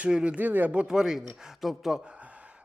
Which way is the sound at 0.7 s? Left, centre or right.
Right.